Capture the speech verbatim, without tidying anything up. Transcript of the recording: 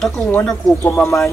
Nataka uende kwa, kwa mama.